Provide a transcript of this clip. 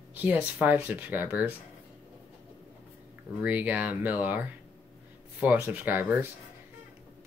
He has 5 subscribers. Riga Miller, 4 subscribers.